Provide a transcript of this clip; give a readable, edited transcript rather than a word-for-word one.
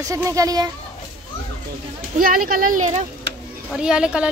हर्षित ने क्या लिया है? ये वाले कलर ले रहा और ये वाले कलर।